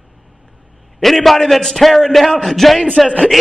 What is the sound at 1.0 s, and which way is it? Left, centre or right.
A man's voice, centre.